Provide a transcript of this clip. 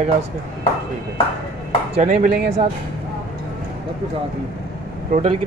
उसके। ठीक है, चने मिलेंगे साथ? सब कुछ साथ ही। टोटल।